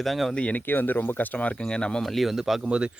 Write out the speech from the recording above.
இதாங்க வந்து எனக்கே வந்து ரொம்ப கஷ்டமாக இருக்குங்க நம்ம மல்லியை வந்து பார்க்கும்போது.